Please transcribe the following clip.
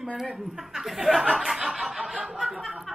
मैंने।